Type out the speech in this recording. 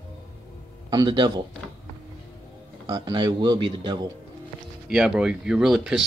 I'm the devil. And I will be the devil. Yeah, bro, you're really pissing.